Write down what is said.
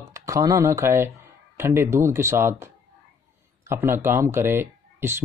खाना ना खाए, ठंडे दूध के साथ अपना काम करे। इस।